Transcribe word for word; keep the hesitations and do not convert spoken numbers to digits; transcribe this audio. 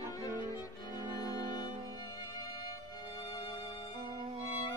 (no speech)